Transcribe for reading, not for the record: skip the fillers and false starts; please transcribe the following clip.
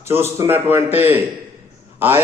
చూస్తున్నటువంటి ఆయా.